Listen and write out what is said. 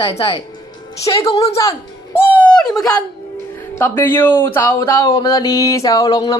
在雪宫论战，哦，你们看，W 找到我们的李小龙了。